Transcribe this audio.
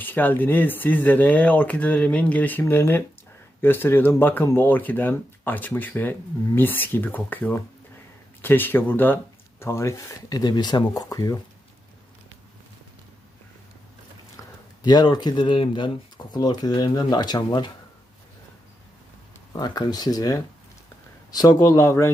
Hoş geldiniz. Sizlere orkidelerimin gelişimlerini gösteriyordum. Bakın bu orkidem açmış ve mis gibi kokuyor. Keşke burada tarif edebilsem o kokuyu. Diğer orkidelerimden, kokulu orkidelerimden de açan var. Bakın size. Sogo Love.